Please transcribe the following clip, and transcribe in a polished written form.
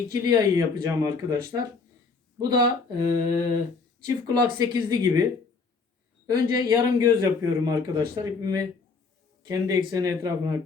İkili yayı yapacağım arkadaşlar. Bu da çift kulak sekizli gibi. Önce yarım göz yapıyorum arkadaşlar. İpimi kendi ekseni etrafına.